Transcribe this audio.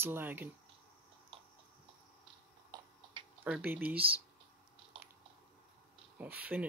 Lagging. Alright, babies. Gonna finish.